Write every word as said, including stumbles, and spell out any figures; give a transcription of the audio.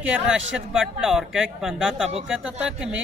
कि राशिद भट्ट लाहौर का एक बंदा था, वो कहता था कि मैं।